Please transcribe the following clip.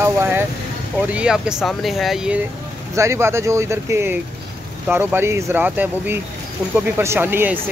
हुआ है और ये आपके सामने है। ये ज़ाहिर बात है जो इधर के कारोबारी हज़रात हैं वो भी, उनको भी परेशानी है इससे।